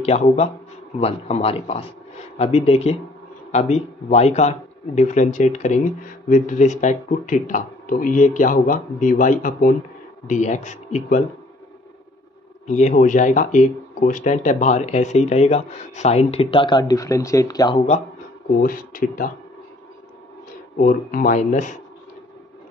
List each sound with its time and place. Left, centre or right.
0.0 s speech: left
12.6 s speech: left
18.6 s speech: left
20.7 s speech: left